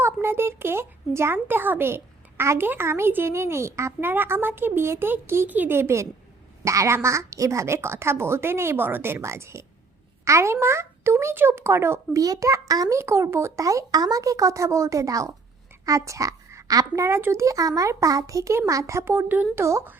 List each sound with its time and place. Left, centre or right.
0.0 s a woman's voice: right
4.1 s a woman's voice: right
12.2 s a child's voice: right
12.7 s a child's voice: right
13.0 s a woman's voice: right
13.6 s a woman's voice: right
17.2 s a woman's voice: right
17.4 s speech: right
19.3 s speech: right